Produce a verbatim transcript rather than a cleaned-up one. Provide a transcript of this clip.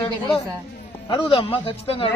కూడా అడుగుదమ్మా ఖచ్చితంగా.